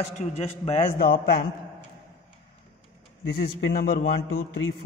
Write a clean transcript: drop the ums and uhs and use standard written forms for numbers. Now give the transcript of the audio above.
First you just bias the op amp. This is pin number 1, 2, 3, 4.